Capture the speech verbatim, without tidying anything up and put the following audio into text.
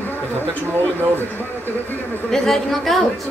Και θα παίξουμε όλοι με όλους. Δεν θα έχει νοκάουτ.